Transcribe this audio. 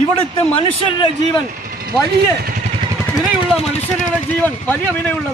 ഇവിടുത്തെ മനുഷ്യരുടെ ജീവൻ വലിയ വിലയുള്ള, മനുഷ്യരുടെ ജീവൻ വലിയ വിലയുള്ള.